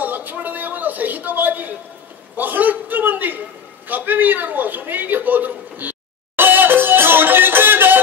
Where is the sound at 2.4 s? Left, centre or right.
Right.